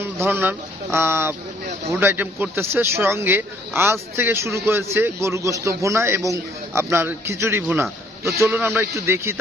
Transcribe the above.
ধরনের food item করতেছে। সঙ্গে আজ থেকে শুরু করেছে গরু গোস্ত ভুনা এবং আপনার খিচুড়ি ভুনা। তো চলুন আমরা একটু দেখি।